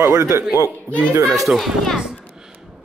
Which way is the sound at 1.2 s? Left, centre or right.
Centre.